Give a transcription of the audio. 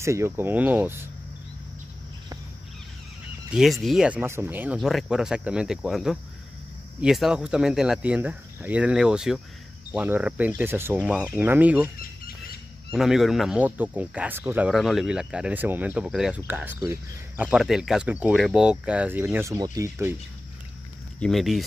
Sé yo, como unos 10 días más o menos, no recuerdo exactamente cuándo. Y estaba justamente en la tienda, ahí en el negocio, cuando de repente se asoma un amigo en una moto con cascos. La verdad no le vi la cara en ese momento porque traía su casco, y aparte del casco el cubrebocas, y venía en su motito y me dice: